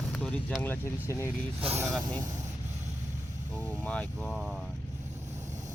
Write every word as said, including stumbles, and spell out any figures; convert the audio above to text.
त्वरित जंगलाच्या दिशेने रिलीज करणार आहे. ओ my God.